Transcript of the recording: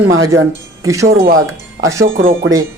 Mahajan, Kishore Wagh, Ashok Rokade.